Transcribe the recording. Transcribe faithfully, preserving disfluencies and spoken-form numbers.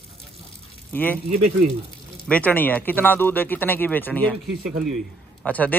ये ये बेचनी है। बेचनी है। कितना दूध है, कितने की बेचनी है? ये भी खींच से खली हुई है। अच्छा।